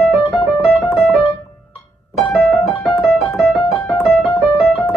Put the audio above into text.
(no speech)